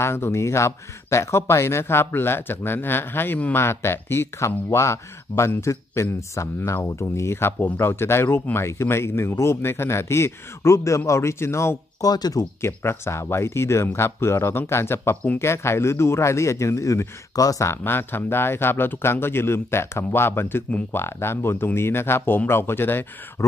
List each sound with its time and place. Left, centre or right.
0.0 s speech: left
12.0 s speech: left
12.4 s speech: left
17.6 s speech: left